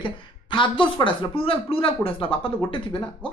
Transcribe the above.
Fathers କୁଆଡ଼େ ଆସିଲା? Pleural କୋଉଠି ଆସିଲା? ବାପା ତ ଗୋଟେ ଥିବେ ନା।